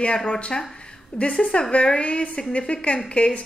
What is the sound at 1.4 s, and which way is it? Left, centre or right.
A woman's voice, left.